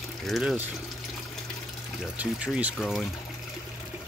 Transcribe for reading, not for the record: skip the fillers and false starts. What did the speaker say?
Here it is. We got two trees growing.